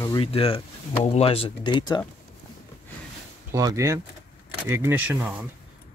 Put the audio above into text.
Read the Mobilizer data. Plug in, ignition on.